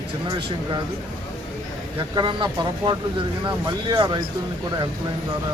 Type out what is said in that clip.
చిన్న విషయం కాదు. ఎక్కడన్నా పొరపాట్లు జరిగినా మళ్ళీ ఆ రైతుల్ని కూడా హెల్ప్ లైన్ ద్వారా.